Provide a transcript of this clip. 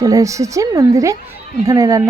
চলে এসেছি মন্দিরে। এখানে রান্না।